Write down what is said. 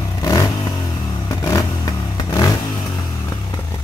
(no speech)